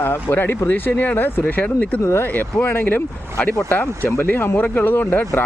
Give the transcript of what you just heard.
ഒരടി പ്രതീക്ഷ തന്നെയാണ് സുരേഷ് ചേട്ടൻ നിൽക്കുന്നത്. എപ്പോൾ വേണമെങ്കിലും അടി പൊട്ടാം. ചെമ്പല്ലി ഹമൂറൊക്കെ ഉള്ളതുകൊണ്ട്.